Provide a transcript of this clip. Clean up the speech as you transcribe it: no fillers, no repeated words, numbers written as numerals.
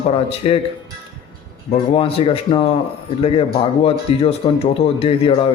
પરંપરા છેક ભગવાન શ્રી કૃષ્ણ એટલે કે ભાગવત ત્રીજો સ્કંદ ચોથો અધ્યાયથી અડાવે.